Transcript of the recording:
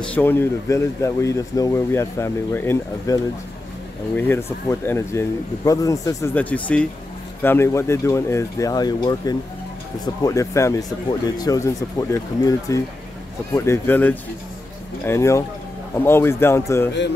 Showing you the village, that way you just know where we at, family. We're in a village and we're here to support the energy. And the brothers and sisters that you see, family, what they're doing is they're out here working to support their family, support their children, support their community, support their village. And you know, I'm always down to